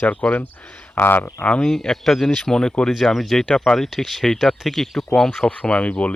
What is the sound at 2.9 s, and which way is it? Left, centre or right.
Speech, centre.